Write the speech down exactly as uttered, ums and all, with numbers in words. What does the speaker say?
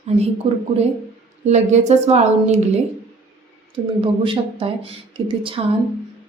आणि हे कुरकुरे लगेचच वाळून निघले. तुम्ही बघू शकताय किती छान.